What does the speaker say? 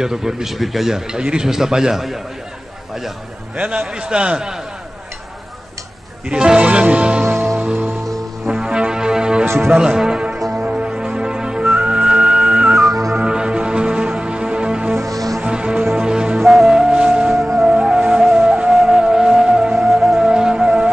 Για το κορμί σου πυρκαγιά. Θα γυρίσουμε στα παλιά. Παλιά. Έλα πίστα. Κυρία Στραβολέμη. Γεια σου Φράλα.